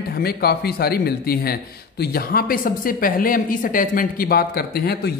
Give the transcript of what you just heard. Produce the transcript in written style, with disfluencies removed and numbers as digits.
हमें काफी सारी मिलती हैं। तो यहाँ पे सबसे पहले हम इस अटैचमेंट की बात करते हैं। तो।